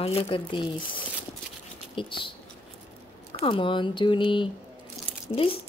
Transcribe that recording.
Look at this. It's, come on, Dooney. This